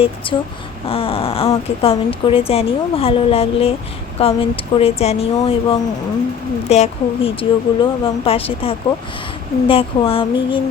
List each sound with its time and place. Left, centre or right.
0.3 s speech: left